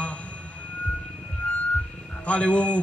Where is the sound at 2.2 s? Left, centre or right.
Left.